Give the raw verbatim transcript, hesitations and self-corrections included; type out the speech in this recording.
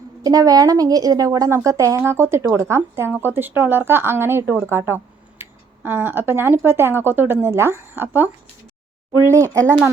പിന്നെ വേണമെങ്കിൽ ഇതിന്റെ കൂടെ നമുക്ക് തേങ്ങാക്കൊത്ത് ഇട്ട് കൊടുക്കാം. തേങ്ങാക്കൊത്ത് ഇഷ്ടമുള്ളവർക്ക് അങ്ങനെ ഇട്ട് കൊടുക്കാം കേട്ടോ. അപ്പോൾ ഞാനിപ്പോൾ തേങ്ങാക്കൊത്ത് ഇടുന്നില്ല. അപ്പോൾ ഉള്ളിയും എല്ലാം.